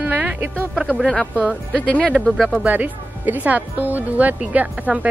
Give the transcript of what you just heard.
Itu perkebunan apel. Terus ini ada beberapa baris. Jadi 1, 2, 3 sampai